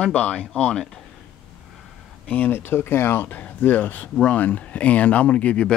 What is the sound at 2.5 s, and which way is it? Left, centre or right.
Speech, left.